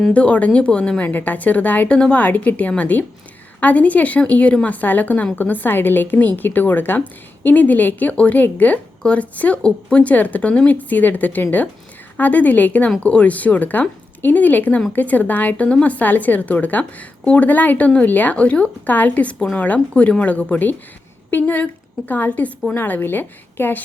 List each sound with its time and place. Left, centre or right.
0.1 s a woman's voice: centre